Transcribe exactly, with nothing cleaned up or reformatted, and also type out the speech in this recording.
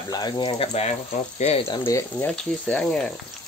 Lại nha các bạn. Ok, tạm biệt, nhớ chia sẻ nha.